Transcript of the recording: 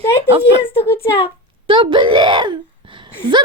Дайте їсти хоча б. Та блін!